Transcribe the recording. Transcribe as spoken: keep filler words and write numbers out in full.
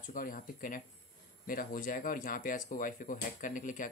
चुका और यहाँ पे कनेक्ट मेरा हो जाएगा। और यहाँ पे इसको वाईफाई को हैक करने के लिए क्या।